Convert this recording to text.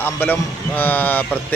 അമ്പലം.